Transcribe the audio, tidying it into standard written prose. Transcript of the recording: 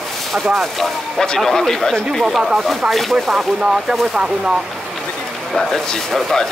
阿专，我尽量较紧来现场500到400，伊买三份哦，才买三份哦。来，这钱，好，带。